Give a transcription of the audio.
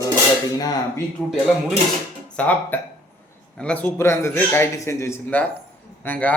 வந்து பார்த்தீங்கன்னா பீட்ரூட் எல்லாம் முடிஞ்சு சாப்பிட்டேன். நல்லா சூப்பராக இருந்தது. காய்கறி செஞ்சு வச்சுருந்தா. நாங்கள்.